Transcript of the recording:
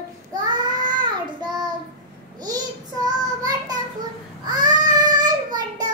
God's love is so wonderful, all wonderful.